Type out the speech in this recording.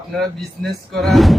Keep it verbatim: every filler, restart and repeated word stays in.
আপনারা বিজনেস করার।